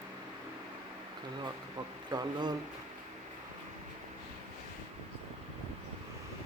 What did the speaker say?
Kalal.